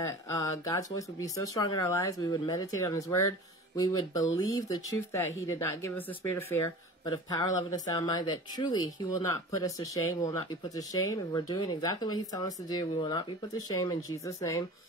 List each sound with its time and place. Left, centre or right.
0.0 s speech: centre